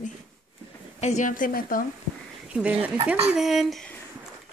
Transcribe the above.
Ez, do you want to play my phone? You better let me film you then.